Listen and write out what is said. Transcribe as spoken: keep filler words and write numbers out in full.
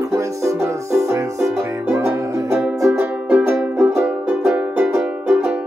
Christmases be white.